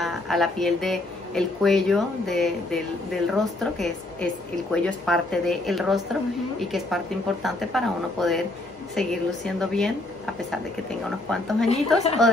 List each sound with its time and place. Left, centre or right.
0.0 s a woman's voice: centre
11.2 s a woman's voice: centre
11.7 s a woman's voice: left